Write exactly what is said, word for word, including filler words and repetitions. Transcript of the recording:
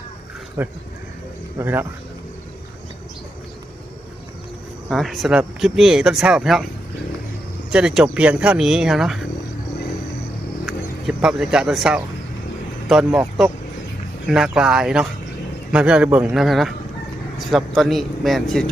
พี่น้อง อ่ะสำหรับคลิปนี้ตอนเช้าพี่น้อง จะได้จบเพียงเท่านี้ครับเนาะ เก็บภาพบรรยากาศตอนเช้า ตอนหมอกตก นากลายเนาะ มาพี่น้องได้เบิ่งนะพี่น้องเนาะ สำหรับตอนนี้แม่นสิ